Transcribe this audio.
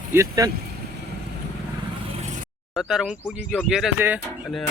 ઈસ્ટન. અત્યારે હું પૂગી ગયો ગેરેજે અને.